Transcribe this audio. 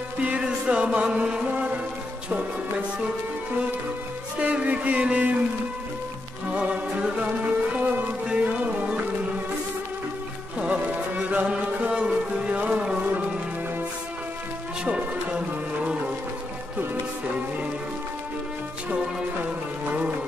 Bir zamanlar çok mesuttuk sevgilim, hatıran kaldı yalnız, hatıran kaldı yalnız. Çoktan unuttum seni, çoktan.